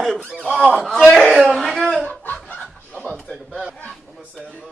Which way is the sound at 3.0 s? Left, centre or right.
Centre.